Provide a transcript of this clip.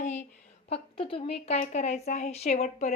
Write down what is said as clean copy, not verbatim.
फक्त तुम्ही काय करायचं आहे, शेवटपर्यंत.